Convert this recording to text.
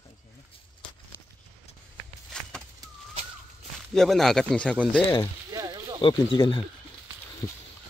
Iaba nagatengsakonde. O, pintigana.